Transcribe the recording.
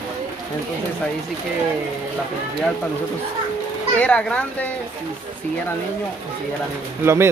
Entonces ahí sí que la felicidad para nosotros era grande si era niño o si era niña. Lo mismo.